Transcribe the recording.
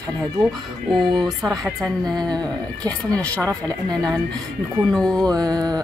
بحال هادو. وصراحة كيحصل لنا الشرف على اننا نكونوا.